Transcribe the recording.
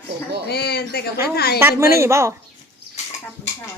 ແມ່ນ ແຕ່ກໍບໍ່ໄດ້ຖ່າຍ. ຕັດມື້ນີ້ບໍ່? ຕັດມື້ເຊົ້